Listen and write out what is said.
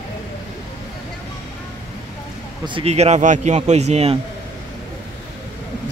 Consegui gravar aqui uma coisinha.